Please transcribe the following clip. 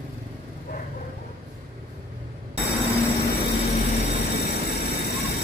(no speech)